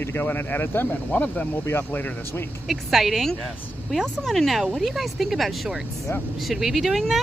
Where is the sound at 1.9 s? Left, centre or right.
Left.